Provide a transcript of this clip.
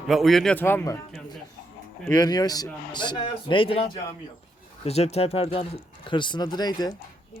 Ve uyanıyor, tamam mı? Uyanıyor. Neydi lan? Recep Tayyip Erdoğan karısının adı neydi?